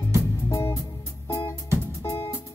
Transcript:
(no speech)